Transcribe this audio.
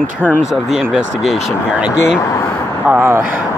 In terms of the investigation here. And again,